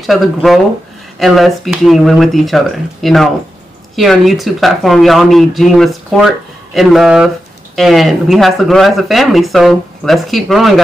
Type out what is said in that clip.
Each other grow, and let's be genuine with each other. You know, here on the YouTube platform, we all need genuine support and love, and we have to grow as a family. So let's keep growing, guys.